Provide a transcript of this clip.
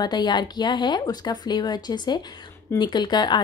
तैयार किया है उसका फ्लेवर अच्छे से निकल कर आ।